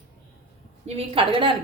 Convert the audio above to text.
ఇవి కడగడానికి.